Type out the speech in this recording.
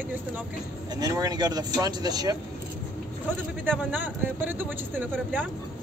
Установки. And then we're going to go to the front of the ship. Згодом ми підемо на передову частину корабля.